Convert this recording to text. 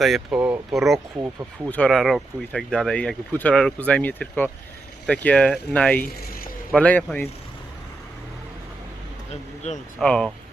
Po roku, po półtora roku i tak dalej. Jakby półtora roku zajmie tylko takie naj... Baleja pani. O.